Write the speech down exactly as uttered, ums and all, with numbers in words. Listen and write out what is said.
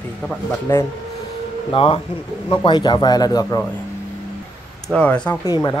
Thì các bạn bật lên, đó, nó quay trở về là được rồi. Rồi sau khi mà đã.